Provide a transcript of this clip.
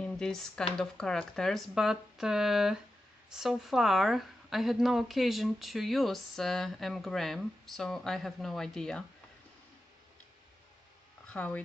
In these kind of characters, but so far I had no occasion to use MGramm, so I have no idea how it